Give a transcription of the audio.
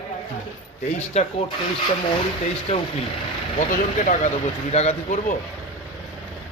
23টা court, 23টা মহরি, 23টা উকিল, কতজনকে টাকা দেবো? চুরি ডাকাতি করবো?